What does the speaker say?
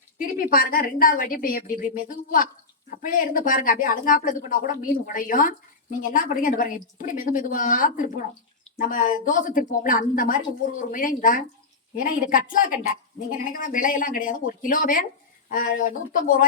திருப்பி பாருங்க, ரெண்டாவது வாட்டி இப்படி இப்படி இப்படி மெதுவா அப்படியே இருந்து பாருங்க. அப்படியே அழுங்காப்புல இது பண்ணா கூட மீன் உடையும். நீங்க என்ன பண்றீங்க, அந்த பாருங்க, இப்படி மெது மெதுவா திருப்பணும். நம்ம தோசை திருப்போம்ல அந்த மாதிரி ஒவ்வொரு ஒரு மீனையும் தான். ஏன்னா இது கட்லா கண்டை, நீங்க நினைக்கிற விலையெல்லாம் கிடையாது. ஒரு கிலோவே 150 ரூபாய்.